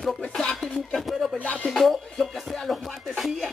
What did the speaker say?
Tropezarte, nunca espero velarte, no. Y aunque sea los martes, sí.